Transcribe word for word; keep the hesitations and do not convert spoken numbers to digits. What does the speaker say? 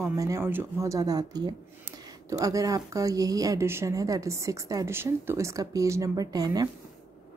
Common है और जो बहुत ज़्यादा आती है। तो अगर आपका यही एडिशन है, that is sixth edition, तो इसका page number ten है।